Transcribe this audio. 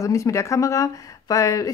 Also nicht mit der Kamera, weil